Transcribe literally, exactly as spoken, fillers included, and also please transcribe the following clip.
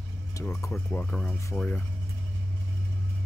Do a quick walk around for you.